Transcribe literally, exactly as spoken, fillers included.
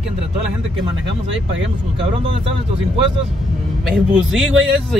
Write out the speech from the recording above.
Que entre toda la gente que manejamos ahí paguemos, pues cabrón, ¿dónde están nuestros impuestos? Eh, pues sí, güey, eso.